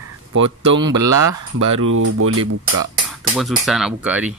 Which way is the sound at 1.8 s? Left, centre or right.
Right.